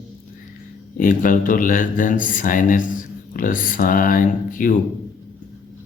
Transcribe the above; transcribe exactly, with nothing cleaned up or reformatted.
Equal to less than sine x plus sine cube.